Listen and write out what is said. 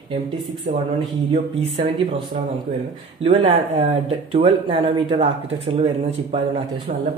MT611 Helio P70 പ്രോസസ്സറാണ് നമുക്ക് വരുന്നത്. 12 nanometre ആർക്കിടെക്ചറിൽ വരുന്ന ചിപ്പായതുകൊണ്ട് അത്യാവശ്യം നല്ല